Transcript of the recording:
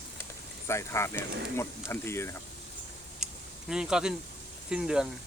ใส่ถาดเนี่ยหมดทันทีเลยนะครับ นี่ก็สิ้นเดือน